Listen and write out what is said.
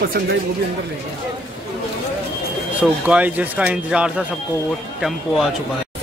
पसंद आई वो भी अंदर ले गया। सो गाइस जिसका इंतजार था सबको वो टेम्पो आ चुका है।